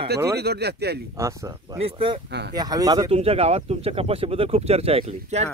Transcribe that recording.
त्याची रिझोट जास्ती आली. असं, बरं. नुसतं ते हवेशीर. आता तुमच्या गावात तुमच्या कपाशीबद्दल खूप चर्चा ऐकली. चार.